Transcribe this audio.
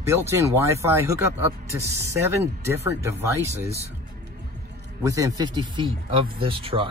Built-in Wi-Fi, hook up to 7 different devices within 50 feet of this truck.